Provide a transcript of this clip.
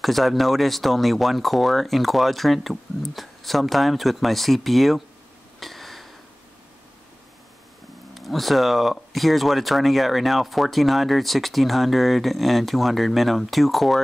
Because I've noticed only one core in Quadrant sometimes with my CPU. So here's what it's running at right now: 1400, 1600, and 200 minimum. 2 core.